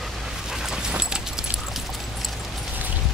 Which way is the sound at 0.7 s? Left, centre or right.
Centre.